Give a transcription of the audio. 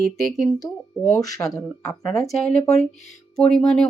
খেতে কিন্তু অসাধারণ। আপনারা চাইলে পরে পরিমাণে।